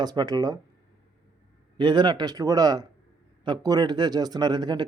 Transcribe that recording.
హాస్పిటల్లో ఏదైనా టెస్టులు కూడా తక్కువ రేటుకే చేస్తున్నారు. ఎందుకంటే.